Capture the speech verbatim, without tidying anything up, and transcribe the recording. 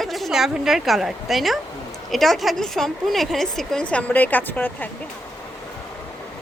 Lavender colour, তাই না? এটাও থাকবে সম্পূর্ণ এখানে সিকোয়েন্স এমব্রয়ডারি কাজ করা থাকবে।